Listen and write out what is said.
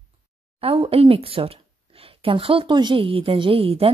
أو ال mixeur. كنخلطو جيدا جيدا.